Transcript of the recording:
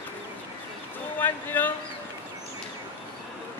2-1-0.